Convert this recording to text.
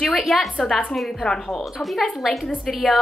Do it yet, so that's gonna be put on hold. Hope you guys liked this video.